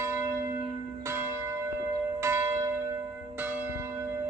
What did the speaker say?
(no speech)